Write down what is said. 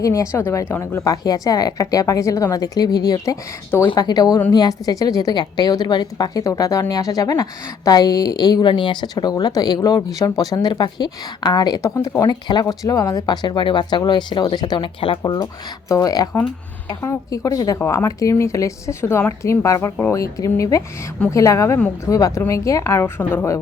নিয়ে আসছে। ওদের বাড়িতে অনেকগুলো পাখি আছে, আর একটা টিয়া পাখি ছিল, তোমরা দেখলেই ভিডিওতে। তো ওই পাখিটা ও নিয়ে আসতে চাইছিলো, যেহেতু একটাই ওদের বাড়িতে পাখি, তো ওটা তো আর নিয়ে আসা যাবে না, তাই এইগুলো নিয়ে আসে ছোটোগুলো। তো এগুলো ওর ভীষণ পছন্দের পাখি। আর তখন থেকে অনেক খেলা করছিলো, আমাদের পাশের বাড়ির বাচ্চাগুলো এসেছিলো, ওদের সাথে অনেক খেলা করলো। তো এখন এখন ও কী করেছে দেখো, আমার ক্রিম নিয়ে চলে এসেছে। শুধু আমার ক্রিম বারবার করে ওই ক্রিম নিবে, মুখে লাগাবে, মুখ ধুয়ে বাথরুমে গিয়ে আরও সুন্দর হয়ে।